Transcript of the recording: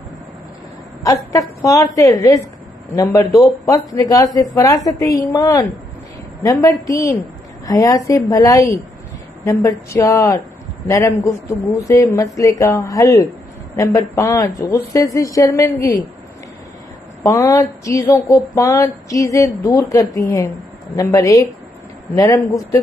अस्तगफार से रिज़्क। नंबर 2, पस्त निगाह से फरासत ईमान। नंबर 3, हया से भलाई। नंबर 4, नरम गुफ्तगू से मसले का हल। नंबर 5, गुस्से से शर्मिंदगी। 5 चीजों को 5 चीजें दूर करती हैं। नंबर 1, नरम गुफ्तगू।